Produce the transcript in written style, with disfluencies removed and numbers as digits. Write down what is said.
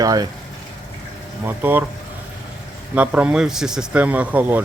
Мотор на промивці системи охолодження.